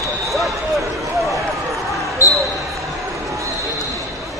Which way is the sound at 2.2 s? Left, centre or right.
Left.